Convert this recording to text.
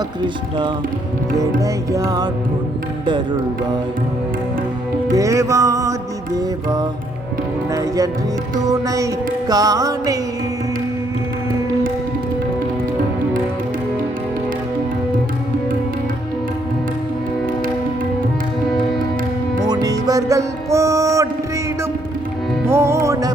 கிருஷ்ணா எனையாட்கொண்டருள்வாய். தேவாதி தேவா உனையன்றி துணை காணே. முனிவர்கள் போற்றிடும் மோன.